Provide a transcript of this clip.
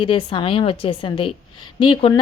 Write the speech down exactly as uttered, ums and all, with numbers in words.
తీరే సమయం వచ్చేసింది. నీకున్న.